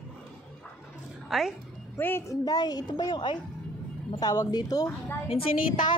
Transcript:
Ay, wait, Inday. Ito ba yung, ay, matawag dito? Encinitas.